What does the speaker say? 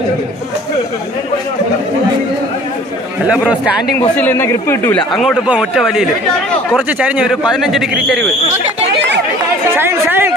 അല്ല bro, standing പൊസിഷനിൽ നിന്ന ഗ്രിപ്പ് കിട്ടൂല. അങ്ങോട്ട് പോകാം ഒറ്റ വലിയിൽ. കുറച്ച് ചരിഞ്ഞ് ഒരു 15 ഡിഗ്രി ചരിവ്. ഷൈൻ ഷൈൻ.